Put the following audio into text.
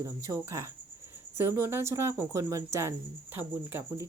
นำโชคค่ะ เสริมดวงด้านโชคลาภของคนวันจันทร์ทำบุญกับมูลนิ